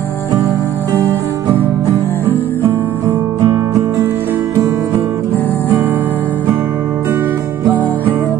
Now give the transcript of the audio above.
Tulog na, mahal.